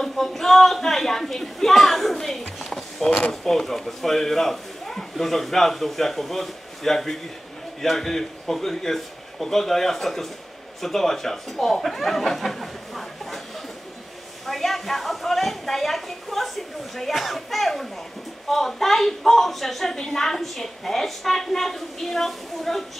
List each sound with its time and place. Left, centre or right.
0.0 s a woman's voice: centre
3.0 s speech: centre
3.4 s a woman's voice: centre
14.4 s a woman's voice: centre